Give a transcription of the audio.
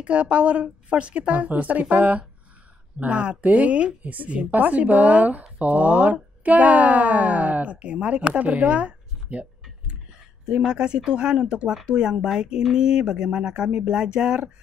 Ke power verse kita, Verse Mr. Ivan. Kita, nothing is impossible for God. Oke, mari kita berdoa. Ya. Terima kasih Tuhan untuk waktu yang baik ini, bagaimana kami belajar.